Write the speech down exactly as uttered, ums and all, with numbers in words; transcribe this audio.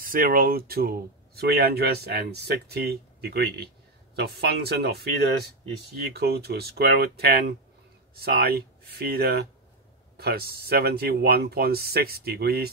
zero to three hundred sixty degrees. The function of theta is equal to square root ten sine theta plus seventy-one point six degrees.